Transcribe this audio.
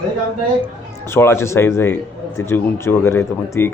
16ची size आहे, त्याची उंची वगैरे, तर मग ती.